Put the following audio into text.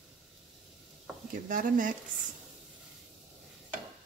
Give that a mix.